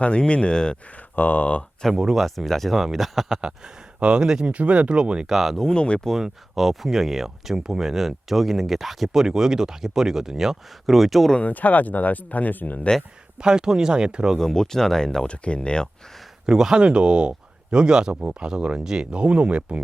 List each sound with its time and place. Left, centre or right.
0.0 s speech: left
0.9 s a sound: left
1.9 s speech: centre
4.5 s speech: right
5.3 s speech: centre
5.6 s speech: centre
6.2 s speech: centre
11.3 s speech: left
13.4 s speech: centre
14.3 s speech: centre
16.5 s speech: centre